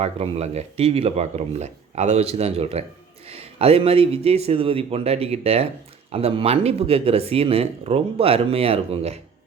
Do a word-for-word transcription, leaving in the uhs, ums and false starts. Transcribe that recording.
பார்க்குறோம்லங்க, டிவியில் பார்க்குறோம்ல, அதை வச்சு தான் சொல்கிறேன். அதே மாதிரி விஜய் சேதுபதி பொண்டாட்டிக்கிட்ட அந்த மன்னிப்பு கேட்குற சீனு ரொம்ப அருமையாக இருக்குங்க.